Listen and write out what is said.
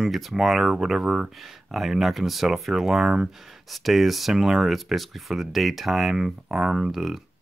Get some water, whatever. You're not going to set off your alarm. Stay is similar. It's basically for the daytime arm, the